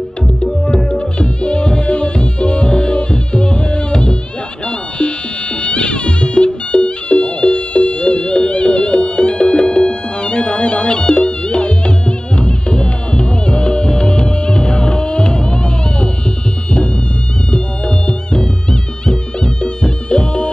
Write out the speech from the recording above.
Ya, ya. Oh. Yo, yo, yo, yo, yo. Angin, angin, angin. Iya, iya, iya.